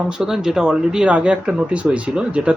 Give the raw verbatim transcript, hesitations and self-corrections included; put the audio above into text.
সংশোধন, যেটা অলরেডি এর আগে একটা নোটিশ হয়েছিল, যেটা।